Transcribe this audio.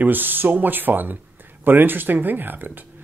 It was so much fun, but an interesting thing happened.